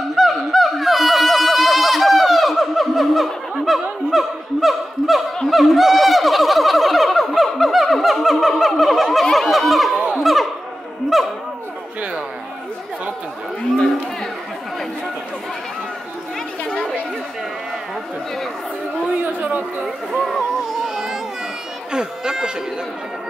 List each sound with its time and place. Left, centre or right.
0.1 s a sound: centre
11.1 s dog: centre
16.6 s chatter: centre
19.4 s chatter: right
20.1 s music: centre
20.9 s a sound: centre
21.9 s run: centre